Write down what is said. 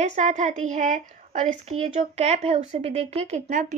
साथ आती है। और इसकी ये जो कैप है उसे भी देखिए कितना।